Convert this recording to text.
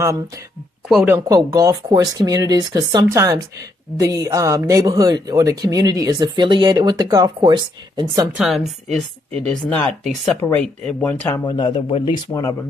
quote unquote golf course communities, because sometimes the neighborhood or the community is affiliated with the golf course, and sometimes it is not. They separate at one time or another, or at least one of them.